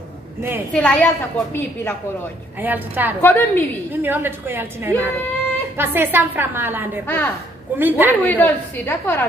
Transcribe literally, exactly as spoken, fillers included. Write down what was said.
Ne. Sila yalta ko ɓi bila korojo. A yaltata ɗo. Ko ɗum mi wi. Min mi hollete ko yaltina e maɗo, par ce que cent franc ma ala nder ɗo. Ah. Ko min. Oui, oui, ɗon, je suis d'accord.